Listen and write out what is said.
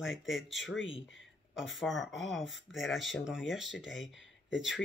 Like that tree afar off that I showed on yesterday, the tree.